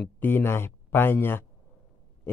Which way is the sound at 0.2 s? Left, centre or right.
Left.